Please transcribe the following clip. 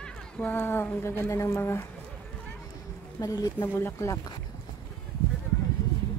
Wow, ang gaganda ng mga maliliit na bulaklak.